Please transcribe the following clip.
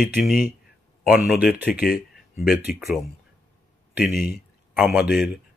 তিনি অন্যদের থেকে ব্যতিক্রম। তিনি আমাদের।